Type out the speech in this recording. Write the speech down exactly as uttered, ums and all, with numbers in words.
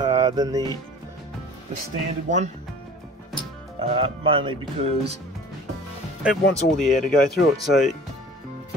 Uh, than the, the standard one, uh, mainly because it wants all the air to go through it. So.